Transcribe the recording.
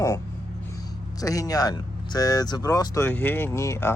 Це геніально. Це просто геніально.